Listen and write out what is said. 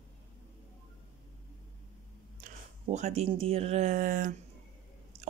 وغادي ندير.